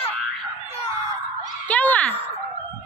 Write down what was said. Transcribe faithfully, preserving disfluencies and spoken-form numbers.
क्या हुआ?